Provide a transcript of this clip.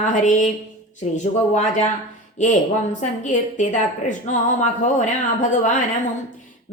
ഹരേ. ശ്രീശുക ഉവാച. ഏവം സങ്കീർത്തിത കൃഷ്ണോ മഘോനാ ഭഗവാനമും.